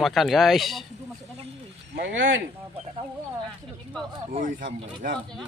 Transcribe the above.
Makan guys. Mangan. Oi, sambal.